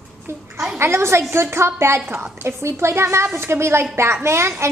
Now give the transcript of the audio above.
And it was like good cop, bad cop. If we play that map, it's gonna be like Batman and.